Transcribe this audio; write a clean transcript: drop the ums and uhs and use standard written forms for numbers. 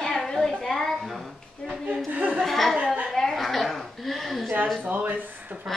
Yeah, really, Dad? No. You're being too quiet over there. I know. Dad is always the person.